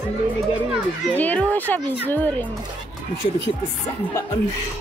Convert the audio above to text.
Nimejaribu sijaribu. Jirusha vizuri. Make sure to hit the sub button.